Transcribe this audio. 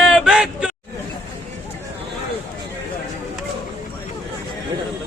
ಬೇಕು.